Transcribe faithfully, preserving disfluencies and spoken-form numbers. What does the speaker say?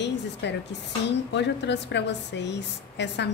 Espero que sim. Hoje eu trouxe pra vocês essa